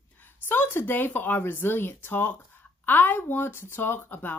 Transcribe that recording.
So today for our resilient talk, I want to talk about